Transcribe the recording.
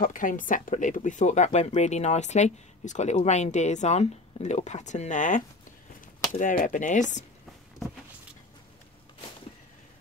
Top came separately, but we thought that went really nicely. It's got little reindeers on, a little pattern there. So there Ebony's.